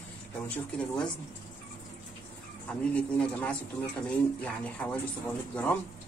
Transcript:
لو نشوف كده الوزن، عاملين الاتنين يا جماعة 680، يعني حوالي 700 جرام.